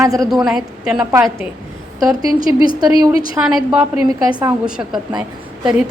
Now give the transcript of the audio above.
मांजरं दोन आहेत, त्यांना पाळते. तर त्यांची बिस्तरी एवढी छान आहेत, बापरे, मी काय सांगू शकत नाही. तर.